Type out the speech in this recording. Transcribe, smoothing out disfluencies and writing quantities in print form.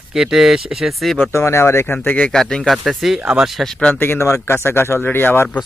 কেটে এসেছি, বর্তমানে আবার এখান থেকে কাটিং কাটতেছি। আবার শেষ প্রান্তে কিন্তু আমার কাঁচা ঘাস অলরেডি আবার।